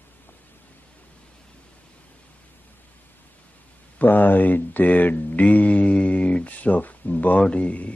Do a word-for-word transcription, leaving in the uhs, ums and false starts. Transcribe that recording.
By their deeds of body.